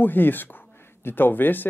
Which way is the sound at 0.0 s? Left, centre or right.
Left.